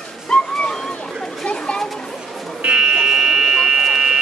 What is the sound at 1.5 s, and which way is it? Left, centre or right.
Children playing, centre.